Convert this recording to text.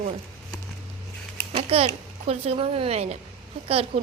ถ้าเกิดคุณซื้อมาใหม่ๆเนี่ย ถ้าเกิดคุณ